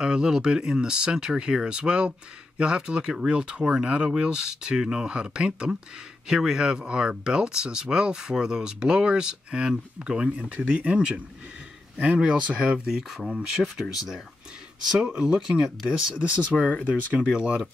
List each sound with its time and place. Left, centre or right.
0.0 s speech: centre
16.5 s speech: centre
17.3 s speech: centre